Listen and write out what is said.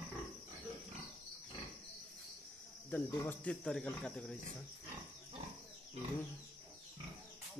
एकदम व्यवस्थित तरिकाले काटेको रहेछ।